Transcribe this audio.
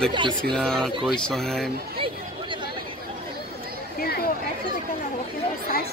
দেখতেছি না, কই সোহেম? কিন্তু একসাথে খেলা হোক, কিন্তু সাইজ।